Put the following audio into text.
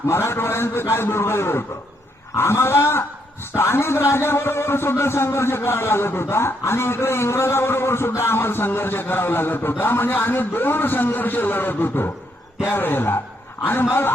मराठवाड्यांचं काय दुर्दैव होतं, आम्हाला स्थानिक राजाबरोबर सुद्धा संघर्ष करावा लागत होता आणि इकडे इंग्रजाबरोबर सुद्धा आम्हाला संघर्ष करावा लागत होता. म्हणजे आम्ही दोन संघर्ष लढत होतो त्यावेळेला. आणि मग.